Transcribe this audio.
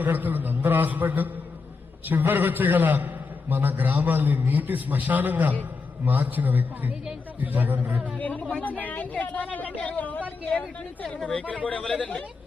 కడతాడు అందరూ ఆశపడ్డాం. చివరికి వచ్చే గల మన గ్రామాల్ని నీటి శ్మశానంగా మార్చిన వ్యక్తి ఈ జగన్ రెడ్డి. వెహికల్ కూడా ఇవ్వలేదండి.